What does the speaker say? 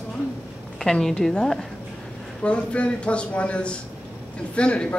Can you do that? Well, infinity plus 1 is infinity, but